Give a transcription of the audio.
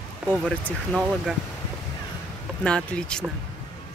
Повара-технолога на отлично.